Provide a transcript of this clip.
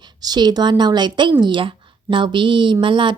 ရှေ့သွားနောက်လိုက်သိပ်ညီတာ။နောက်ပြီးမလ